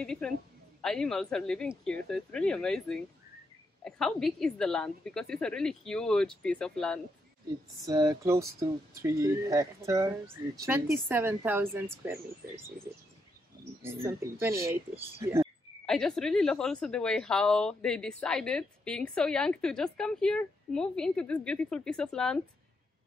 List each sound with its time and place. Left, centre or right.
0.0 s a woman's voice: centre
7.8 s speech: centre
14.0 s speech: centre
15.8 s a woman's voice: centre